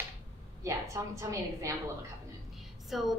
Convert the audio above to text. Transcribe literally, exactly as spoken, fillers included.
Yeah, tell, tell me an example of a covenant. So.